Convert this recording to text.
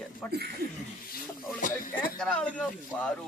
அவளுங்க கேக்குறாளுங்க பாரு.